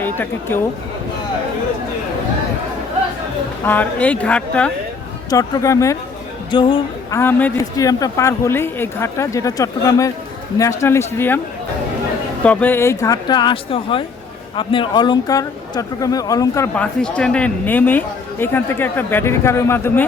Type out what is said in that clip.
এটাকে কেউ। আর এই ঘাটটা চট্টগ্রামের জহুর আহমেদ স্টেডিয়ামটা পার হলেই এই ঘাটটা, যেটা চট্টগ্রামের ন্যাশনাল স্টেডিয়াম। তবে এই ঘাটটা আসতে হয় আপনার অলংকার, চট্টগ্রামের অলংকার বাস স্ট্যান্ডে নেমে এখান থেকে একটা ব্যাটারি কারের মাধ্যমে।